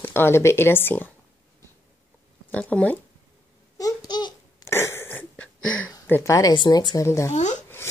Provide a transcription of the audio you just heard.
Olha, ele assim, ó. Dá pra mãe? Até parece, né, que você vai me dar.